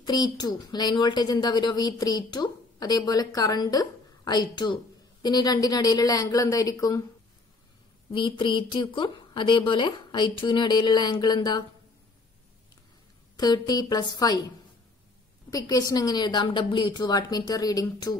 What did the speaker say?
32 line voltage എന്താ വരിക? V32, അതേപോലെ കറണ്ട് I2. ഇതിന് രണ്ടിനിടയിലുള്ള ആംഗിൾ എന്തായിരിക്കും? V32ക്കും അതേപോലെ I2-നും ഇടയിലുള്ള ആംഗിൾ എന്താ? 30 + 5. ഇപ്പൊ ഇക്വേഷൻ എങ്ങനെ എഴുതാം? W2 watt meter reading 2.